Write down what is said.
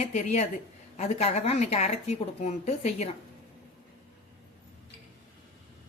தெரியாது. அதுக்காக தான் இன்னைக்கு அரைச்சி கொடுப்போன்ட்டு செய்கிறோம்.